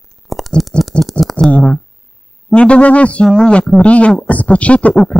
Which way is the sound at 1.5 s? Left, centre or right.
Left.